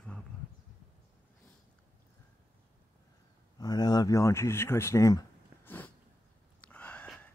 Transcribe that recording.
All right, I love y'all in Jesus Christ's name.